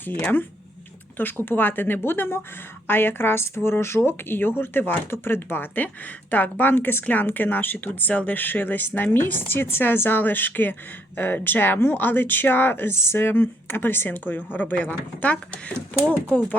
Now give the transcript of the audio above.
Є. Тож купувати не будемо, а якраз творожок і йогурти варто придбати. Так, банки, склянки наші тут залишились на місці. Це залишки джему алича з апельсинкою робила. Так, по ковбасі.